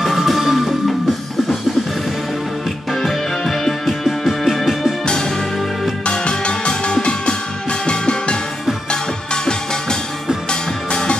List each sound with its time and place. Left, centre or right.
0.0 s music: centre
2.9 s music: centre
6.0 s music: left